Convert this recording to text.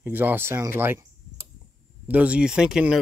exhaust sounds like. Those of you thinking